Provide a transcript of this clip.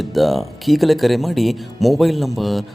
ಈಗಲೇ ಕರೆ ಮಾಡಿ. Mobile number.